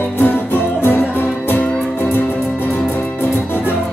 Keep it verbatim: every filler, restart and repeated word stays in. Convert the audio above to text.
Cool for a night.